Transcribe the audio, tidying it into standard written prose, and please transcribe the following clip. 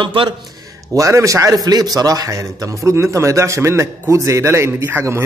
Jumper، وأنا مش عارف ليه بصراحة. يعني انت المفروض ان انت ما يضيعش منك كود زي ده، لأن دي حاجة مهمة.